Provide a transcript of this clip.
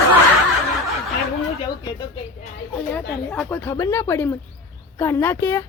હું જવું કે તો કઈ દે. અલ્યા તારે આ કોઈ ખબર ના પડી મને. ઘરના કે.